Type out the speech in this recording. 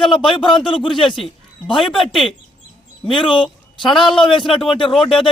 భయభ్రాంతులు గురి చేసి భయపెట్టి మీరు క్షణాల్లో వేసినటువంటి రోడ్డు ఏదైతే.